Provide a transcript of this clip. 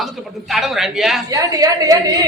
அவசரப்பட்டு தடவுறாண்டியா. ஏண்டி ஏண்டி ஏண்டி?